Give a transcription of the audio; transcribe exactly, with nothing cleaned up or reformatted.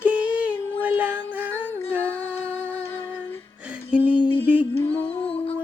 Aking walang hanggan. Inibig mo.